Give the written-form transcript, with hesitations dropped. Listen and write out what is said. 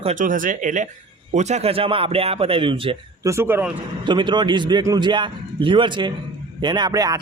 ખર્ચો થશે, એટલે ઓછા ખર્ચામાં આપણે આ પતાવી દીધું છે. તો શું કરવાનું છે? તો મિત્રો, ડિસ્ક બ્રેકનું જે આ લીવર છે એને આપણે.